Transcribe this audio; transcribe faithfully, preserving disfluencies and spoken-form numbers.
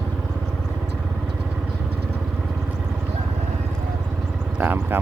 ตามคำ